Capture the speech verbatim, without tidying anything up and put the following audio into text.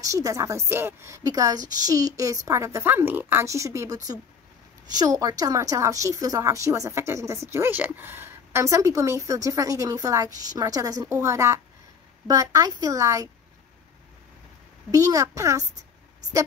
She does have a say because she is part of the family and she should be able to show or tell Martell how she feels or how she was affected in the situation. Um, some people may feel differently. They may feel like Martell doesn't owe her that. But I feel like being a past step